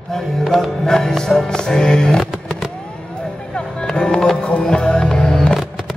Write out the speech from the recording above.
ให้รักในศักดิ์ศรี รั้วของมัน